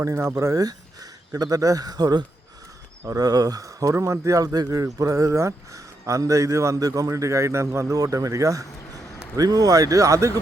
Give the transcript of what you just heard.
பண்ணினா பிறகு கிட்டத்தட்ட ஒரு ஒரு ஒரு மணித்தியாலத்துக்கு பிறகு தான் அந்த இது வந்து கம்யூனிட்டி கைட்லைன்ஸ் வந்து ஆட்டோமேட்டிக்காக ரிமூவ் ஆகிட்டு அதுக்கு.